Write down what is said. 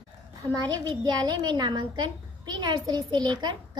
हमारे विद्यालय में नामांकन प्री नर्सरी से लेकर।